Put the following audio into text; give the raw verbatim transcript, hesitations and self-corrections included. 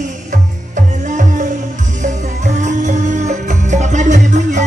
Helai cinta. Bapak dua ribunya.